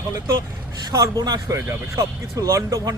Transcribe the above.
তাহলে তো সর্বনাশ হয়ে যাবে, সবকিছু লন্ডভন্ড।